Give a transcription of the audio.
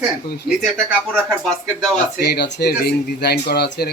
নিচে একটা কাপড় রাখার বাস্কেট দেওয়া আছে, বাস্কেট আছে, রিং ডিজাইন করা আছে।